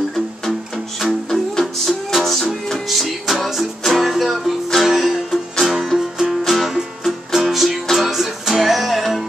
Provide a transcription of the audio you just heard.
She looked so sweet. She was a friend of a friend. She was a friend.